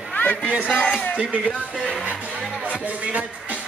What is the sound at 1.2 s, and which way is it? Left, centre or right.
Speech, right.